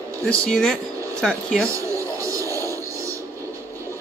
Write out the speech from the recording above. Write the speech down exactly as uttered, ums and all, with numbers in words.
This unit, attack here.